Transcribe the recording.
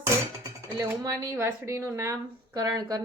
છે એટલે ઉમાની વાછડીનું નામકરણ કરી.